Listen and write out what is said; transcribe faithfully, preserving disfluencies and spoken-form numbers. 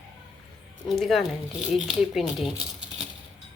ఇదిగోనండి ఇడ్లీ పిండి.